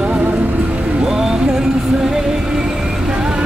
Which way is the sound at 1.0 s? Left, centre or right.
Centre.